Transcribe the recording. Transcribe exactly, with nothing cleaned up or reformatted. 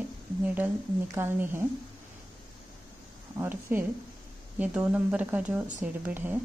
Needle निकालनी है और फिर ये दो नंबर का जो सीड बीड है।